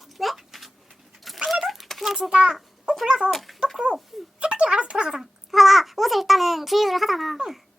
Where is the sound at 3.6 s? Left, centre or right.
Right.